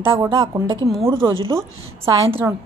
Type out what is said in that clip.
కూడా ఆ కుండకి 3 రోజులు సాయంత్రం.